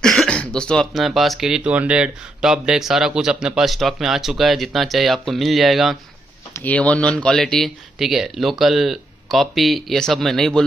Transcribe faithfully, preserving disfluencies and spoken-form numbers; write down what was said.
दोस्तों अपने पास K D two hundred top deck सारा कुछ अपने पास स्टॉक में आ चुका है, जितना चाहिए आपको मिल जाएगा। ये one one quality, ठीक है, लोकल कॉपी ये सब मैं नहीं बोल।